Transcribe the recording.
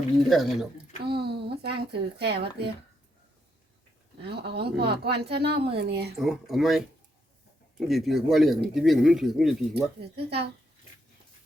ดีแท้ซั่นดอก สร้างถือแค่ว่าเตี้ยเอาของพ่อก่อนซะเนอกมือเนี่ย เอาไหม มันสิถือว่าเรียกที่วิ่งมันถือมันสิถือว่า ถือคือเก่า